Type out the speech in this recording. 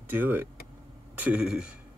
Do it.